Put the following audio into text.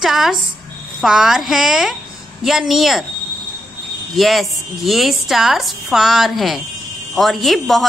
Stars फार है या near? Yes, ये स्टार्स फार हैं और ये बहुत।